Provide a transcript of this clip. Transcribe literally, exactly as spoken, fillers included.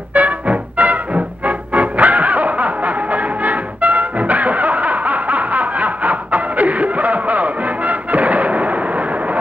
(no speech)